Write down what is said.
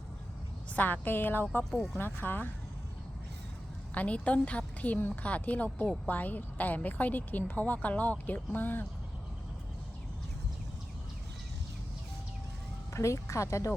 สาเกเราก็ปลูกนะคะ อันนี้ต้นทับทิมค่ะที่เราปลูกไว้ แต่ไม่ค่อยได้กินเพราะว่ากระรอกเยอะมาก พริกค่ะจะดก